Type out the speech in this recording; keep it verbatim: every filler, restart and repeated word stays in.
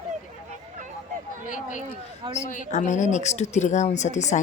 ಆಮೇಲೆ ನೆಕ್ಸ್ಟು ತಿರ್ಗಾ ಒಂದು ಸತಿ ಸಾಯಂ.